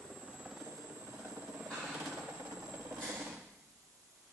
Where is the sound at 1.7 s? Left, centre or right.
Right.